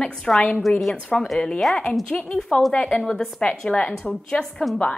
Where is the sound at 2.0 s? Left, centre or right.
Left.